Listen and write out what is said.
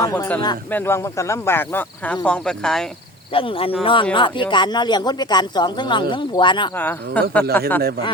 เพิ่นก็แม่ดวงเพิ่นก็ลำบากเนาะหาของไปขาย เรื่องอันน้องเนาะพิการเนาะเลี้ยงคนพิการสองทั้งน้องทั้งผัวเนาะ ค่ะ โอ้ยเพิ่นแล้วเฮ็ดได้บัด